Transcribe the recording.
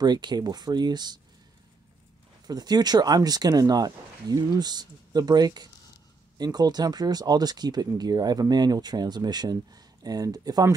Brake cable freeze. For the future, I'm just going to not use the brake in cold temperatures. I'll just keep it in gear. I have a manual transmission, and if I'm